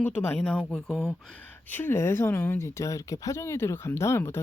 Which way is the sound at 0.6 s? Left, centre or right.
Centre.